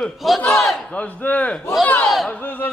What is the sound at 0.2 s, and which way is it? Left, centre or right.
Speech, centre.